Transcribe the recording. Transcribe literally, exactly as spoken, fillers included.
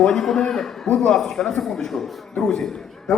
Нікуди не йде. Будь ласка, на секундочку. Друзі.